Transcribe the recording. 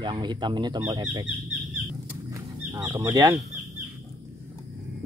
Yang hitam ini tombol efek. Nah, kemudian.